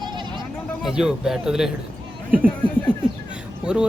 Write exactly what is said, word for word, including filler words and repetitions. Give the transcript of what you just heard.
అయ్యో, బ్యాట్ వదిలేసాడు. ఊరు.